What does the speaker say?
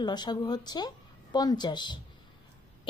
লসাগু হচ্ছে 50।